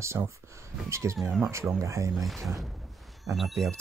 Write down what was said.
Myself, which gives me a much longer haymaker, and I'd be able